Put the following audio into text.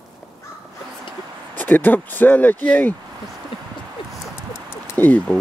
Tu t'étouffes tout seul, le chien? Il est beau.